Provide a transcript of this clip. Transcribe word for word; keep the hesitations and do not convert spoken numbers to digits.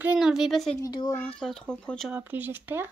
Plaît, n'enlevez pas cette vidéo, hein, ça ne se reproduira plus, j'espère.